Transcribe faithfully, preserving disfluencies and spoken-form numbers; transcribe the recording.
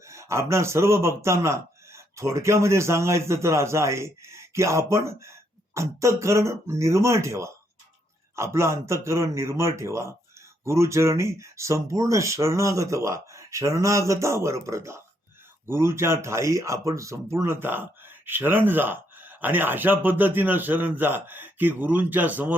आपणा सर्व भक्तांना थोडक्यामध्ये सांगायचं तर असं आहे की आपण अंतःकरण निर्मळ ठेवा, आपलं अंतःकरण निर्मळ ठेवा, गुरुचरणी संपूर्ण शरणागत व्हा, शरणागता वरप्रदा. गुरुच्या ठाई आपण संपूर्णतः शरण जा आणि अशा पद्धतीनं शरण जा की गुरूंच्या समोर.